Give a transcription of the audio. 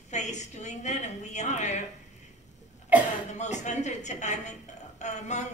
Face doing that, and we are the most among.